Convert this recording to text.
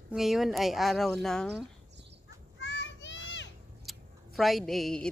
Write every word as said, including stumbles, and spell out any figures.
Ngayon ay araw ng Friday.